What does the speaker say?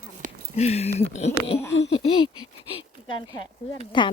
มีการแขวะเพื่อน ถาม